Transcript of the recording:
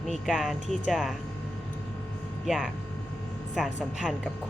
มีการที่จะ อยาก สานสัมพันธ์กับ